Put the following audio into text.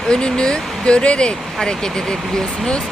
Önünü görerek hareket edebiliyorsunuz.